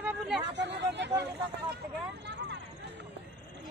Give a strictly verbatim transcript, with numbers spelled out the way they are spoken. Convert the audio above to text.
ভাত এনে দেখে।